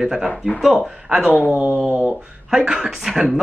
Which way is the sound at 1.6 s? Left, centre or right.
Right.